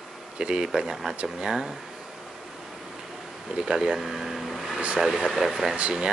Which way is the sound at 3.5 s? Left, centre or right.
Right.